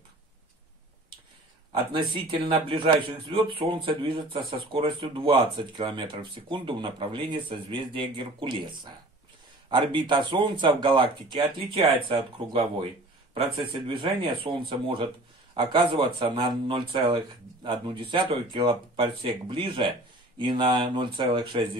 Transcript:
Относительно ближайших звезд Солнце движется со скоростью 20 км в секунду в направлении созвездия Геркулеса. Орбита Солнца в галактике отличается от круговой. В процессе движения Солнце может оказываться на 0,1 килопарсек ближе и на 0,6.